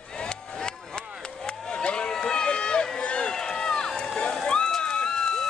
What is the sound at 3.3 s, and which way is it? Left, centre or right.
Run, centre.